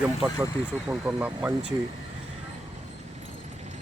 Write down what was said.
పట్ల తీసుకుంటున్న మంచి.